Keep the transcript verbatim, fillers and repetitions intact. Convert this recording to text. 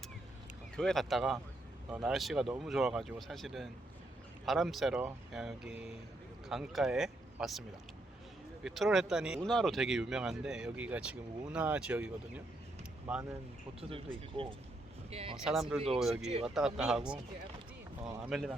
어, 교회 갔다가 어, 날씨가 너무 좋아가지고 사실은 바람 쐬러 그냥 여기 강가에 왔습니다. 여기 트롤헤탄이 운하로 되게 유명한데 여기가 지금 운하 지역이거든요. 많은 보트들도 있고 어, 사람들도 여기 왔다 갔다 하고 어, 아멜리랑.